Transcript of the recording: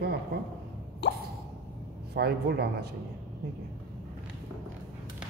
आपका 5 वोल्ट आना चाहिए, ठीक है।